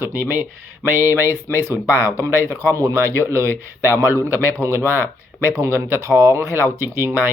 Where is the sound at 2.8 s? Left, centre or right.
Right.